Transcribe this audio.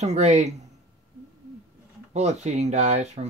Some grade bullet seating dies from